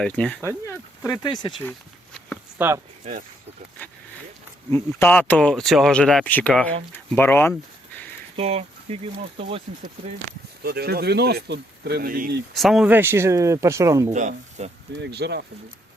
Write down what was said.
Ні? Та ні, 3000. Старт. Сука. Тато цього жеребчика Барон. 100, скільки мав, 183? Чи 193 на лінійку. Саме вищий першерон був. Так. Він як жирафа був.